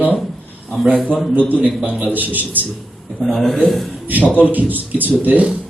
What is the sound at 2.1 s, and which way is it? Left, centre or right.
Speech, right.